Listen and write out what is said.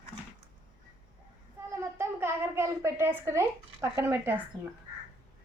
మసాలా మొత్తం కాకరకాయలకు పెట్టేసుకుని పక్కన పెట్టేస్తున్నా.